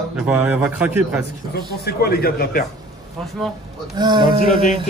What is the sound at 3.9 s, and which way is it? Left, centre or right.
Speech, centre.